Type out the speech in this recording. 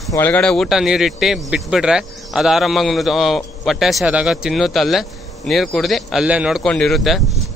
ಒಳಗಡೆ ಊಟ ನೀರಿಟ್ಟು ಬಿಟ್ಬಿಟ್ರೆ ಅದು ಆರಾಮಾಗಿ ಹೊಟ್ಟೆ ಹಸಿದಾಗ ತಿನ್ನುತ್ತಲ್ಲೇ ನೀರು ಕುಡ್ದು ಅಲ್ಲೇ ನೋಡ್ಕೊಂಡಿರುತ್ತೆ.